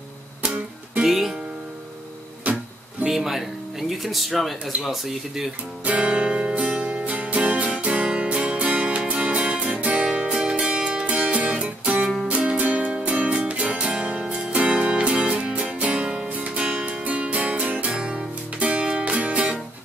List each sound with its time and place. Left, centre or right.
0.4 s music: right
1.0 s music: centre
2.4 s music: right
3.1 s music: centre
4.0 s speech: centre
5.9 s music: right
16.3 s music: right